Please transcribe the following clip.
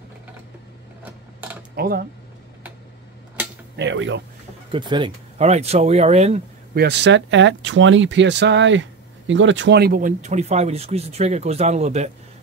Hold on. There we go. Good fitting. All right, so we are in. We are set at 20 PSI. You can go to 20, but when 25, when you squeeze the trigger, it goes down a little bit.